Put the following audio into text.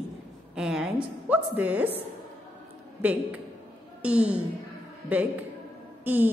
And what's this? Big E, big E.